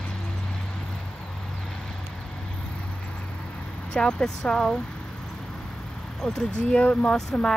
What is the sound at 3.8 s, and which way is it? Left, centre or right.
Speech, centre.